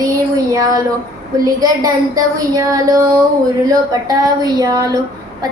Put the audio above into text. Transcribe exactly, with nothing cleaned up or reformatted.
ఉయ్యాలో, ఉల్లిగడ్డంత ఉయ్యాలో, ఊరిలో పటా ఉయ్యాలో.